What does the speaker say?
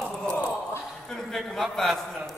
Couldn't pick him up fast enough.